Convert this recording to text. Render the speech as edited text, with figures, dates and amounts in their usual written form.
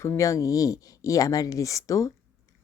분명히 이 아마릴리스도